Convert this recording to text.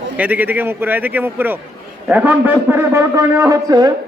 এদিকে এদিকে মুখ করো, এদিকে মুখ করো। এখন বেশ পরিয়ে বরণ করে নেওয়া হচ্ছে।